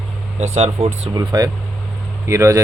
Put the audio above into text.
SR foods 555. ఈరోజు.